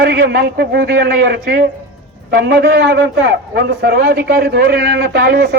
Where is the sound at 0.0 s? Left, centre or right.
Right.